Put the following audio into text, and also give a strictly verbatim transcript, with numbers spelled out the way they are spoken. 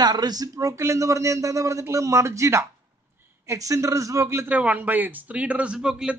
Reciprocal എന്ന് പറഞ്ഞാൽ എന്താണെന്ന് പറഞ്ഞിട്ടുള്ളത്? മർജിഡ. എക്സിന്റെ റെസിപ്രോക്കൽ എത്ര? One by X. ത്രീയുടെ റെസിപ്രോക്കൽ.